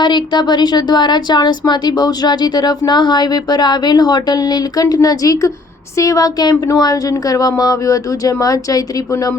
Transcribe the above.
એકતા પરિષદ દ્વારા ચાણસ્માથી બહુચરાજી તરફના હાઈવે પર આવેલ હોટલ નીલકંઠ નજીક સેવા કેમ્પનું આયોજન કરવામાં આવ્યું હતું, જેમાં ચૈત્રી પૂનમ.